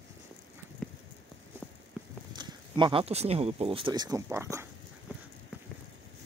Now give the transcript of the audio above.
Багато снігу випало в Стрийському парку.